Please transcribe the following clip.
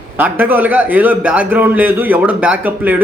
అడ్డగోలుగా ఏదో బ్యాక్గ్రౌండ్ లేదు, ఎవడు బ్యాకప్ లేడు.